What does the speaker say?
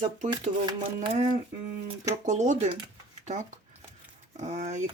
Запитував мене про колоди, так?